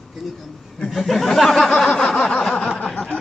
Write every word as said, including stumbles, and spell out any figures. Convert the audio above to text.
Can you come?